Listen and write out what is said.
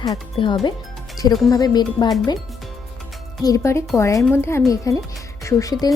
থাকতে হবে, সেরকমভাবে বাটবেন। এরপরে কড়াইয়ের মধ্যে আমি এখানে সর্ষে তেল।